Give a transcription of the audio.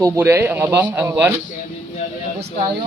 Tubo di ay ang abang ang kuan. Ubos tayo.